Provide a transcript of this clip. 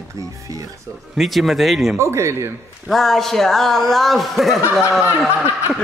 3, 4. Liedje met helium. Ook helium. Laat je Allah.